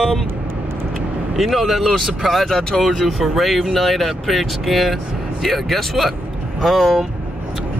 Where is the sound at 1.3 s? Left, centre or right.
Centre.